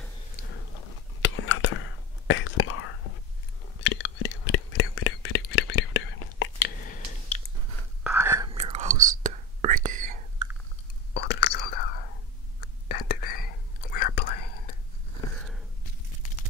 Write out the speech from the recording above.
To another ASMR video, video, video, video, video, video, video, video, video. I am your host, Ricky Odriozola, and today we are playing.